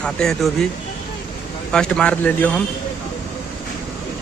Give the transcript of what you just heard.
खाते हैं तो भी फर्स्ट मार ले लियो हम।